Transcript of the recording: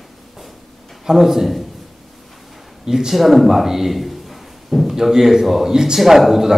한호스님, 일체라는 말이 여기에서 일체가 모두 다.